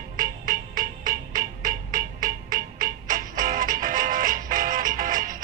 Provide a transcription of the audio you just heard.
(no speech)